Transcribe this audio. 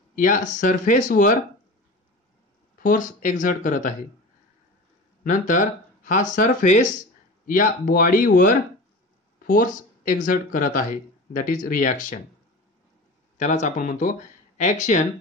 या सरफेसवर force exert करत आहे. नंतर हा सरफेस या बॉडीवर फोर्स एक्झर्ट करत आहे, that is reaction. त्यालाच आपण म्हणतो ॲक्शन.